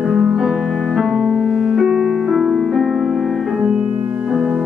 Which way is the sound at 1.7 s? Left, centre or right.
Centre.